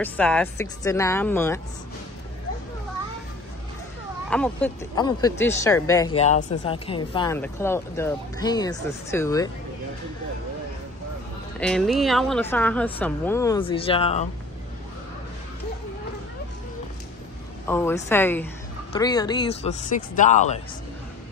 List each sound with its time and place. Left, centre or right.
0.0 s speech: centre
4.3 s speech: centre
11.6 s a woman's voice: centre
17.6 s speech: centre